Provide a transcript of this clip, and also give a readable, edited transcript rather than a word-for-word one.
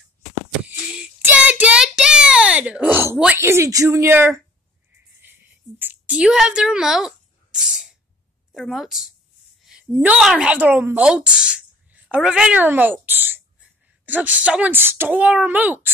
Dad, Dad, Dad! Ugh, what is it, Junior? Do you have the remote? The remotes? No, I don't have the remotes. I don't have any remotes. It's like someone stole our remotes.